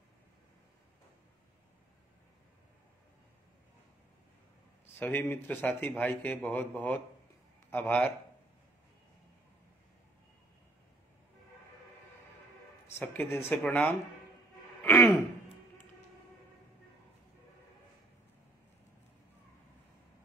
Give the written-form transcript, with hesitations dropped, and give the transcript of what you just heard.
सभी मित्र साथी भाई के बहुत बहुत आभार। सबके दिल से प्रणाम।